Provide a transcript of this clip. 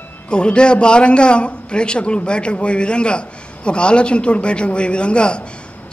ఒక హృదయ భారంగా ప్రేక్షకులు బయటకు పోయే విధంగా, ఒక ఆలోచనతో బయటకు పోయే విధంగా.